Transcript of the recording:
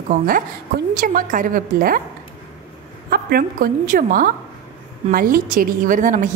கொஞ்சமாக கருவேப்பிலை, அப்புறம் கொஞ்சமாக மல்லி செடி. இவர் தான் நம்ம.